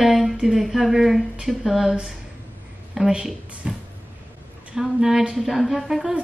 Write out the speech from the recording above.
Duvet cover, 2 pillows, and my sheets. So now I just have to unpack my clothes.